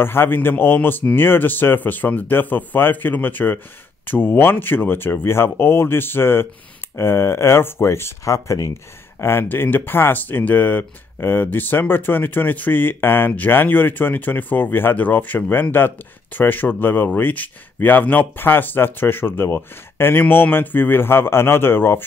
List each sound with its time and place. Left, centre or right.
0.0 s speech: left
9.2 s speech: left